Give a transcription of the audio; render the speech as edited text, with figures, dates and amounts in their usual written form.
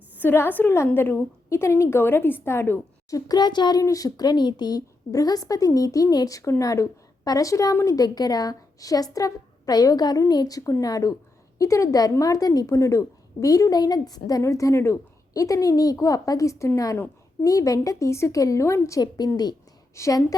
సురాసురులందరూ ఇతనిని గౌరవిస్తాడు. శుక్రాచార్యుని శుక్రనీతి, బృహస్పతి నీతి నేర్చుకున్నాడు. పరశురాముని దగ్గర శస్త్ర ప్రయోగాలు నేర్చుకున్నాడు. ఇతడు ధర్మార్థ నిపుణుడు, వీరుడైన ధనుర్ధనుడు. ఇతని నీకు అప్పగిస్తున్నాను, నీ వెంట తీసుకెళ్ళు అని చెప్పింది.